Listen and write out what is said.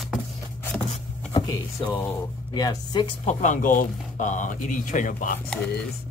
Okay, so we have 6 Pokemon Go Elite Trainer boxes.